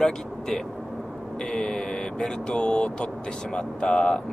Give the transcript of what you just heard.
裏切って、ベルトを取ってしまった。